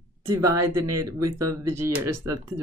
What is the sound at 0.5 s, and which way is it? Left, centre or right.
Speech, right.